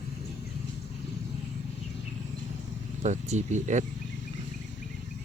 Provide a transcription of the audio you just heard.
เปิด GPS.